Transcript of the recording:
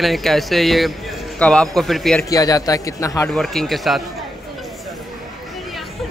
कैसे ये कबाब को प्रिपेयर किया जाता है, कितना हार्ड वर्किंग के साथ।